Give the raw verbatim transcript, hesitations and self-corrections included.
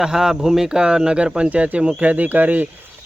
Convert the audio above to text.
हा भूमिका नगरपंचायतचे मुख्याधिकारी.